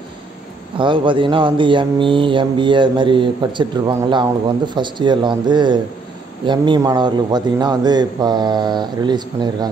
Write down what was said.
அதாவது பார்த்திங்கன்னா வந்து எம்இ, எம்பிஏ அது மாதிரி படிச்சுட்ருப்பாங்கள்ல, அவங்களுக்கு வந்து ஃபஸ்ட் இயரில் வந்து எம்இ மாணவர்களுக்கு பார்த்திங்கன்னா வந்து இப்போ ரிலீஸ் பண்ணியிருக்காங்க.